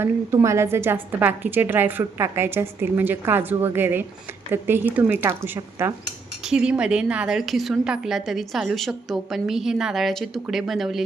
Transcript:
पण तुम्हाला जर जास्त बाकीचे ड्रायफ्रूट टाकायचे असतील म्हणजे काजू वगैरे तर तेही तुम्ही टाकू शकता. खिरीमध्ये नारळ खिसून टाकला तरी चालू शकतो, पण मी हे नारळाचे तुकडे बनवले.